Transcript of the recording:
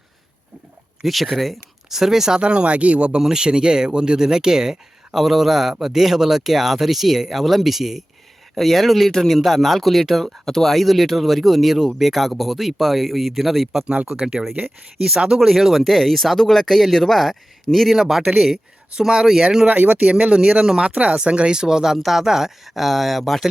ವೀಕ್ಷಕರೇ, ಸರ್ವೇ ಸಾಧಾರಣವಾಗಿ ಒಬ್ಬ ಮನುಷ್ಯನಿಗೆ ಒಂದು ದಿನಕ್ಕೆ ಅವರವರ ದೇಹಬಲಕ್ಕೆ ಆಧರಿಸಿ ಅವಲಂಬಿಸಿ 2 ಲೀಟರ್ನಿಂದ 4 ಲೀಟರ್ ಅಥವಾ 5 ಲೀಟರ್ವರೆಗೂ ನೀರು ಬೇಕಾಗಬಹುದು ಈ ದಿನದ 24 ಗಂಟೆಯೊಳಗೆ. ಈ ಸಾಧುಗಳು ಹೇಳುವಂತೆ ಈ ಸಾಧುಗಳ ಕೈಯಲ್ಲಿರುವ ನೀರಿನ ಬಾಟಲಿ ಸುಮಾರು 250 ml ನೀರನ್ನು ಮಾತ್ರ ಸಂಗ್ರಹಿಸಬಹುದಂತಾದ ಬಾಟಲಿ.